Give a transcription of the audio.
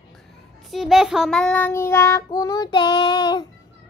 집에서 말랑이 갖고 놀 때.